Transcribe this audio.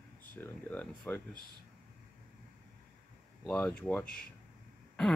See if I can get that in focus. Large watch.